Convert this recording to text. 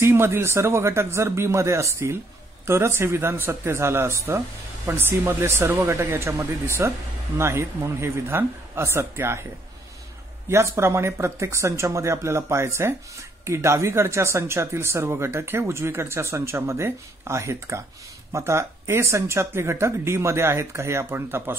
C मधील सर्व घटक जर बी मध्ये असतील तरच हे विधान सत्य झालं असतं, पण सी मधले सर्व घटक याच्यामध्ये दिसत नाहीत, म्हणून हे विधान असत्य आहे. याचप्रमाणे प्रत्येक संचामध्ये आपल्याला पाहायचं आहे की डावीकडच्या संचातील सर्व घटक हे उजवीकडच्या संचामध्ये आहेत का. आता ए संचातले घटक डी मध्ये आहेत का हे आपण तपासू.